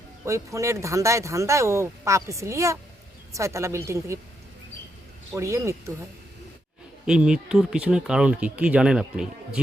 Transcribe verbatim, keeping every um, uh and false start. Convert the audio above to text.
ওই ফোনের ধান্দায় ধান্দায় ও পা পিছলিয়ে ছয়তলা বিল্ডিং থেকে পড়িয়ে মৃত্যু হয়। এই মৃত্যুর পিছনে কারণ কি, কি জানেন আপনি?